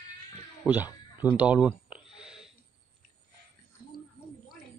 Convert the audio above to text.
Ôi giời, luôn to luôn.